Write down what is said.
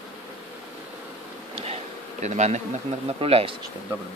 Ти на мене не направляєшся, що добре.